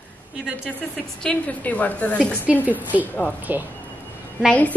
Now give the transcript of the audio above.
ఇది వచ్చేసి 1650 పడుతుంది. 1650, okay, nice.